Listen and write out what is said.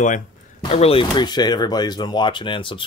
Anyway, I really appreciate everybody who's been watching and subscribing.